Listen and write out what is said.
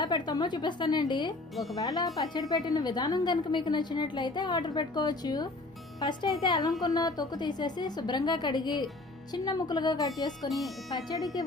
పెడతామో చూపిస్తానండి. ఒకవేళ పచ్చడి పెట్టిన విధానం కనుక మీకు నచ్చినట్లయితే ఆర్డర్ పెట్టుకోవచ్చు. ఫస్ట్ అయితే అల్లంకున్న తొక్కు తీసేసి శుభ్రంగా కడిగి చిన్న ముక్కలుగా కట్ చేసుకొని పచ్చడికి.